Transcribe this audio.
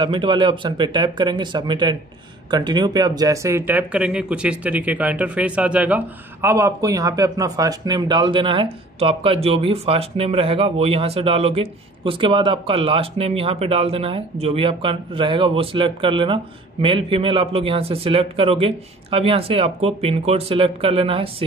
Submit वाले option पे tap करेंगे। Submit and continue पे आप जैसे ही टैप करेंगे कुछ इस तरीके का इंटरफेस आ जाएगा। अब आपको यहाँ पे अपना फर्स्ट नेम डाल देना है, तो आपका जो भी फर्स्ट नेम रहेगा वो यहाँ से डालोगे। उसके बाद आपका लास्ट नेम यहाँ पे डाल देना है, जो भी आपका रहेगा वो सिलेक्ट कर लेना। मेल फीमेल आप लोग यहाँ से सिलेक्ट करोगे। अब यहाँ से आपको pin code select कर लेना है।